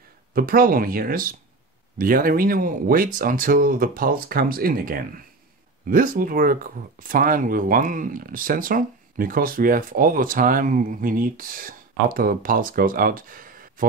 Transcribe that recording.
The problem here is the Arduino waits until the pulse comes in again. This would work fine with one sensor, because we have all the time we need after the pulse goes out for